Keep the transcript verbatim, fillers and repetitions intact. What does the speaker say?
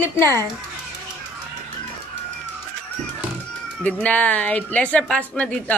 Sleep na. Good night. Lester, pasok na dito.